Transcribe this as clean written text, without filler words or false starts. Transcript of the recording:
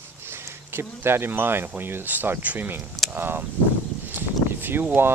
Keep that in mind when you start trimming. If you want